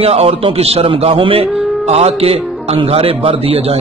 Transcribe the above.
औरतों की शर्मगाहों में आग के अंगारे भर दिए जाएं।